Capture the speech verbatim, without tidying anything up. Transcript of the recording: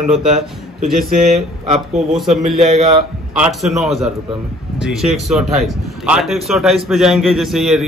होता है तो जैसे आपको वो सब मिल जाएगा आठ से नौ हजार रुपए में। जी। छह एक सौ अट्ठाईस, आठ एक सौ अट्ठाईस पे जाएंगे, जैसे ये।